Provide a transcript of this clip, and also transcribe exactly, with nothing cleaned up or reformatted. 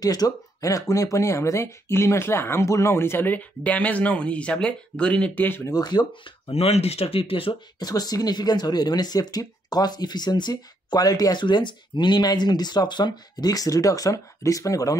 Test हो होइन। कुनै पनि हामीले चाहिँ इलिमेन्ट्सलाई हार्मफुल नहुने हिसाबले, ड्यामेज नहुने हिसाबले गरिने टेस्ट भनेको के हो? Non destructive test हो। यसको सिग्निफिकेन्सहरू हेऱ्यो भने safety, cost efficiency, quality assurance, minimizing disruption, risk reduction, risk पनि घटाउन।